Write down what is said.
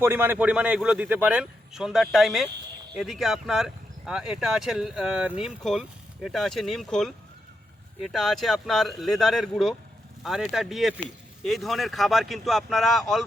পরিমাণে এগুলো দিতে পারেন সন্ধ্যার টাইমে। এদিকে আপনার এটা আছে নিমখোল, এটা আছে নিমখোল, এটা আছে আপনার লেদারের গুঁড়ো, আর এটা ডিএপি। এই ধরনের খাবার কিন্তু আপনারা